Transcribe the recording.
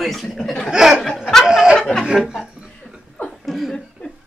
Мысль.